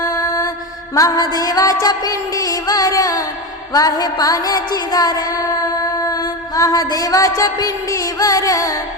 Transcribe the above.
महादेवाच्या पिंडीवर वाहे पाण्याची धार, महादेवाच्या पिंडीवर.